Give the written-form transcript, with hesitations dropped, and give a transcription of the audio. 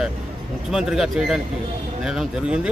ముఖ్యమంత్రిగా చేయడానికి నిర్ణయం జరిగింది.